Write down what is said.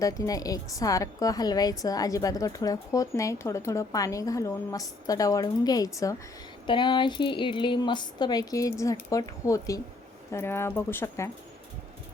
पद्धतीनं एकसारखं हलवायचं, अजिबात गठुळं होत नाही. थोडं थोडं पाणी घालून मस्त डवाळून घ्यायचं. तर ही इडली मस्तपैकी झटपट होती. तर बघू शकता.